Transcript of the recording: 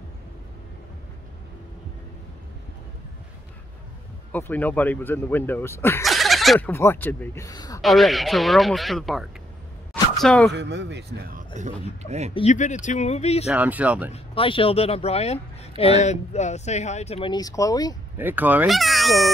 Hopefully nobody was in the windows watching me. All right, so we're almost to the park. So, two movies now. Hey. You've been to two movies? Yeah, I'm Sheldon. Hi, Sheldon. I'm Brian. And say hi to my niece, Chloe. Hey, Chloe. So